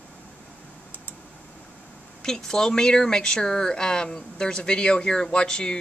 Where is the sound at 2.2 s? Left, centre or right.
Centre.